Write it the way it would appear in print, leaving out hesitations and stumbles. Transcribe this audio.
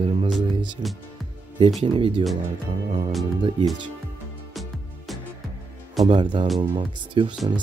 Geçelim. Yepyeni videolardan anında ilk haberdar olmak istiyorsanız.